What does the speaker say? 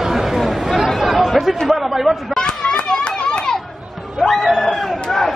Mais si tu vas là-bas, il va te.